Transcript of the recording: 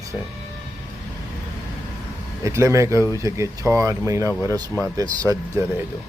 એટલે મેં કહ્યું છે કે 6-8 મહિના, વર્ષમાં તે સજ્જ રહેજો.